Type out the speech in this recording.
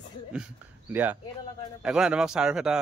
দিয়া, একো নাই, তোমাক চাৰ্ফ এটা।